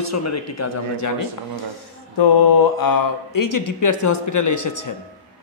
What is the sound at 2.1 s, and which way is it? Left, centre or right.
A man's voice, left.